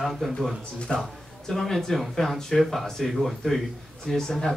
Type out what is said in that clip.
让更多人知道。这方面资源非常缺乏，所以如果你对于这些生态